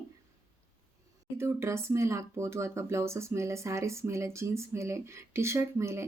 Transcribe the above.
ಇದು ಡ್ರೆಸ್ ಮೇಲೆ ಹಾಕ್ಬೋದು ಅಥವಾ ಬ್ಲೌಸಸ್ ಮೇಲೆ, ಸ್ಯಾರೀಸ್ ಮೇಲೆ, ಜೀನ್ಸ್ ಮೇಲೆ, ಟಿ ಶರ್ಟ್ ಮೇಲೆ.